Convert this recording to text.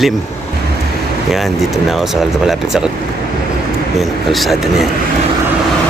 Lim. Yan, dito na ako sa malapit sa yan, kalsada na yan.